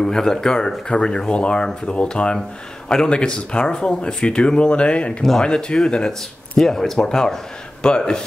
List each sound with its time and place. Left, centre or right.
0.0 s speech: centre